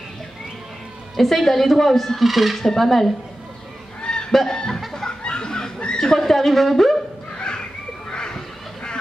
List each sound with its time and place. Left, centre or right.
1.1 s speech: centre
4.0 s fowl: left
4.5 s music: centre
4.9 s a sound: centre
7.3 s children playing: left
8.1 s cat: centre